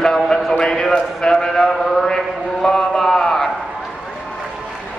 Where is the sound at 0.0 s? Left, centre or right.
Centre.